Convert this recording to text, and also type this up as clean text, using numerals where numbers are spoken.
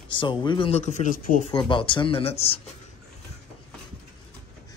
So we've been looking for this pool for about 10 minutes.